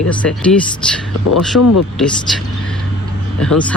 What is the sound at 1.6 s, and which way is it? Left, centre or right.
Speech, left.